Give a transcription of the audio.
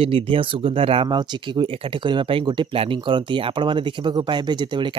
ନିଧି ଆଉ ସୁଗନ୍ଧା ରାମ ଆଉ ଚିକିକୁ ଏକାଠି କରିବା ପାଇଁ ଗୋଟେ ପ୍ଲାନିଂ କରନ୍ତି। ଆପଣମାନେ ଦେଖିବାକୁ ପାଇବେ ଯେତେବେଳେ।